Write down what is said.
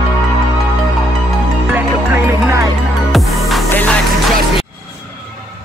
Let the flame ignite. They like to judge me.